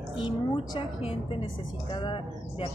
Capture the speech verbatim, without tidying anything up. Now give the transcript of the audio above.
Y mucha gente necesitada de